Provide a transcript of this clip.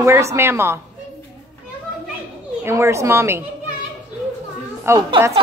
Where's Mamaw? And where's Mommy? Oh, that's